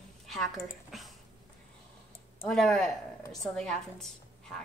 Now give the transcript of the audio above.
Hacker. Whenever something happens, hacker.